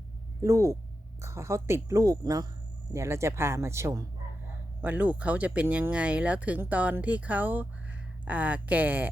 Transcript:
ลูกเขาติดลูกเนาะเดี๋ยวเราจะพามาชม ว่าลูกเขาจะเป็นยังไงแล้วถึงตอนที่เขา แก่